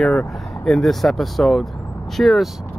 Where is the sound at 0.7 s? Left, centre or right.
Centre.